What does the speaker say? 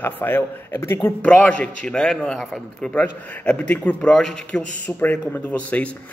Rafael, é Bittencourt Project, né? Não é Rafael Bittencourt Project, é Bittencourt Project, que eu super recomendo vocês.